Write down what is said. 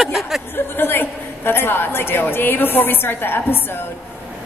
Yeah, so literally, That's hot to deal with. The day before we start the episode,